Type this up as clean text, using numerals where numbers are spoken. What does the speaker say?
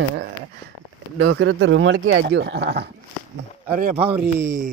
डोकरो तो रुमड़ के आजो। अरे भावरी।